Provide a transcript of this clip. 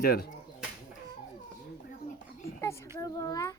Sagar Baba.